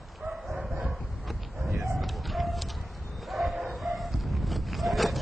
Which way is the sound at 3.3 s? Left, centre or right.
Centre.